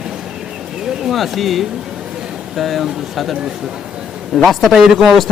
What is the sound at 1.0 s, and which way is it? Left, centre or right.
Speech, centre.